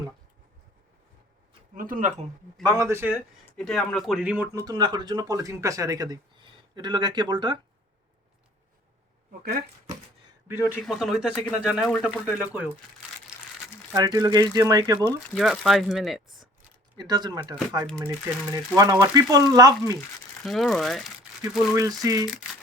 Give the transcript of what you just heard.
না, নতুন রাখুন। বাংলাদেশে এটাই আমরা করি, রিমোট নতুন রাখার জন্য পলিথিন পেঁচায় রেখে দিই। এটা লোক কেবলটা। ওকে, ভিডিও ঠিক মতন হইতেছে কিনা জানায়, উল্টা পুল্টা হইলে কয়ও। আর এটি লোক HDMI cable. You're at 5 minutes. It doesn't matter, 5 minute, 10 minute, 1 hour. People love me. All right. People will see.